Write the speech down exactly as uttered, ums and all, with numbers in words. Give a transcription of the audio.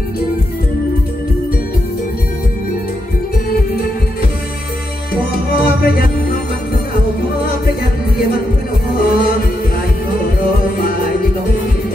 พอประหยัดความมันของเราพอประหยัดที่มันก็นอ ฝ่ายเขารอฝ่ายหญิงน้อย